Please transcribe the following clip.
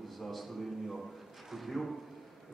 Za Slovenijo škodljiv.